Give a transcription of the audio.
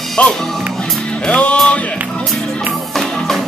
Oh, hell yeah.